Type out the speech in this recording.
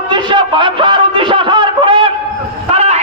উদ্দেশ্যে, ব্যবসার উদ্দেশ্যে আসার পরে তারা।